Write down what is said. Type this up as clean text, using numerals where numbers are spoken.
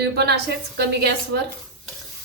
तीळ पण असेच कमी गॅसवर.